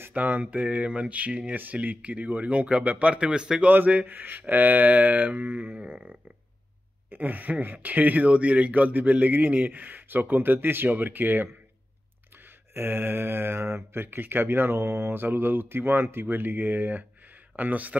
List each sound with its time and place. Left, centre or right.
0.1 s speech: right; by 3.6 s centre
4.0 s speech: right
7.1 s speech: right
12.7 s speech: right
14.0 s speech: right
17.6 s speech: right